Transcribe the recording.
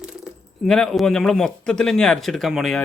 ഇങ്ങനെ നമ്മൾ മൊത്തത്തിൽ ഇനി അരച്ചെടുക്കാൻ പോകണം.